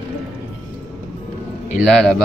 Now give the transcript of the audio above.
Et là, là-bas,